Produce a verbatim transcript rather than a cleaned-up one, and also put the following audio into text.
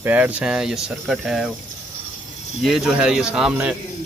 Pads हैं, ये circuit है, ये जो है ये सामने।